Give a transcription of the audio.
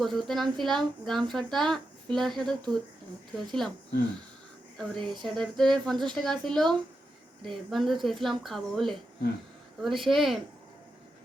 গোসল করতে নামছিলাম, গামছাটা ফিলার সাথে থুয়েছিলাম। তারপরে সেটার ভিতরে 50 টাকা ছিল, বান্ধে থুয়েছিলাম খাবো বলে। তারপরে সে।